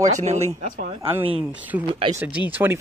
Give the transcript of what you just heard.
Fortunately. That's fine. I mean, it's a G25.